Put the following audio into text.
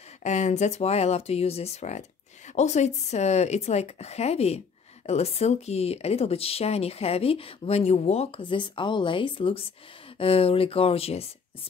And that's why I love to use this thread. Also, it's like heavy, silky, a little bit shiny, heavy. When you walk, this owl lace looks really gorgeous.